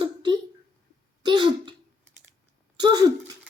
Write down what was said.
63, 64।